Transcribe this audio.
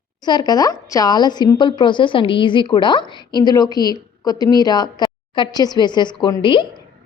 చూసారు కదా, చాలా simple process and easy కూడా. ఇందులోకి కొత్తిమీర కట్ చేసి వేసేసుకోండి.